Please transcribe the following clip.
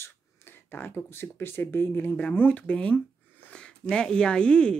tá? Que eu consigo perceber e me lembrar muito bem, né? E aí,